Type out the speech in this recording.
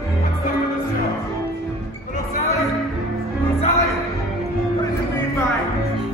What's left of the show? Little Sally? Little Sally? What did you mean by